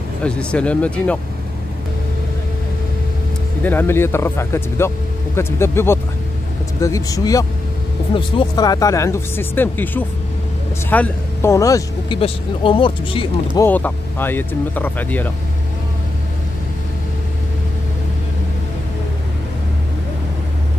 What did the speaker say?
أجل سلامتنا. إذا عملية الرفع كتبدا وكتبدا ببطء، كتبدا غير بشوية، وفي نفس الوقت راه طالع عنده في ال système كيشوف شحال tonnage وكيفاش الأمور تمشي مضبوطة. ها هي تمت الرفع ديالها.